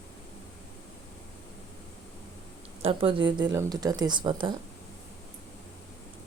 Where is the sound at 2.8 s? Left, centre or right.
Right.